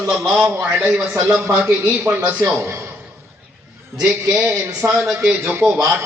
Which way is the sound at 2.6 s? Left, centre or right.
Right.